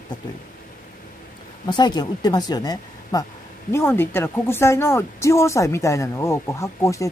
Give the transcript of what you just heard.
たという。債券売ってますよね。日本で言ったら国債の地方債みたいなのをこう発行して。